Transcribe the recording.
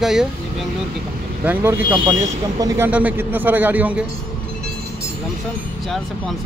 का ये? ये बेंगलोर की कंपनी। बेंगलोर की कंपनी। इस कंपनी के अंडर में कितने सारे गाड़ी होंगे? लमसम 400 से 500।